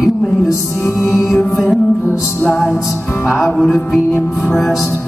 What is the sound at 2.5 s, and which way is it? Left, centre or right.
Music, centre.